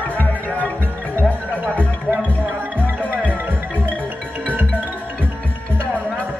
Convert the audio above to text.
ไทยครับของจังหวัดนครสวรรค์ด้วย ต้อนรับ